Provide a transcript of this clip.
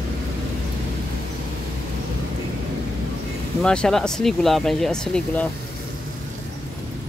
माशाल्लाह असली गुलाब है ये, असली गुलाब।